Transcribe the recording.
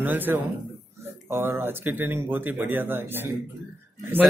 पनवेल से हूँ और आज की ट्रेनिंग बहुत ही बढ़िया था एक्चुअली।